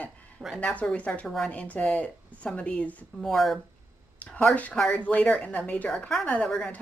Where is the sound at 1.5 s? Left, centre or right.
Left.